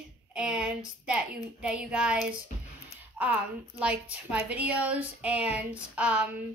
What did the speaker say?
And that you guys liked my videos, and.